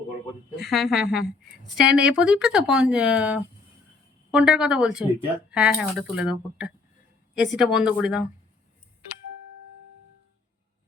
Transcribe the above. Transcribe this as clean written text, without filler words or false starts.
হ্যাঁ হ্যাঁ হ্যাঁ, স্ট্যান্ড এ প্রদীপটা তো কোনটার কথা বলছো? হ্যাঁ হ্যাঁ, ওটা তুলে দাও, কোনটা। এসিটা বন্ধ করে দাও।